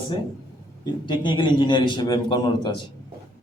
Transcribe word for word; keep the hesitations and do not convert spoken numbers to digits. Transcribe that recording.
Technical engineer হিসেবে আমি কর্মরত আছি।